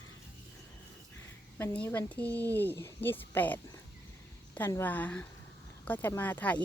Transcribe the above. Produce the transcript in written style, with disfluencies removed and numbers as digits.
วันนี้วันที่ 28 ธันวา ก็จะมาถ่าย